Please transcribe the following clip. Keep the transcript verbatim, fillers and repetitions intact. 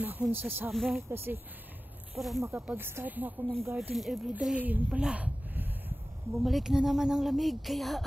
Panahon sa summer kasi para makapag-start na ako ng garden everyday. Yun pala, bumalik na naman ang lamig kaya.